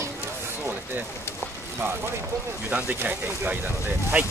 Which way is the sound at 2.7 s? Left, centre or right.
Right.